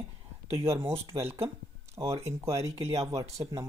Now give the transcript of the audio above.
तो you are most welcome. और inquiry के लिए आप व्हाट्सएप नंबर।